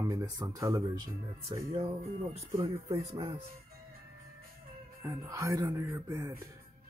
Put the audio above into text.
Communists on television that say, yo, you know, just put on your face mask and hide under your bed.